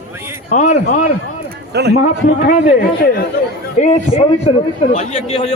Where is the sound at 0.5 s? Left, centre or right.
Left.